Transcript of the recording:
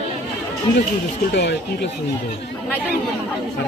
কোন ক্লাস পর্যন্ত স্কুলটা হয়? কোন ক্লাস পর্যন্ত? মাধ্যমিক পর্যন্ত। আর